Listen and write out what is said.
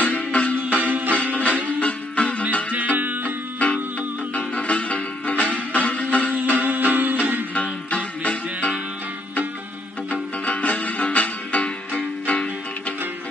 Put me down. Oh, don't put me down.